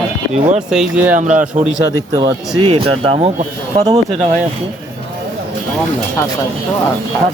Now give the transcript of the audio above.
Viewers, এই যে আমরা সরিষা দেখতে পাচ্ছি, এটার দামও কত বলছে এটা ভাই আছে? 2700।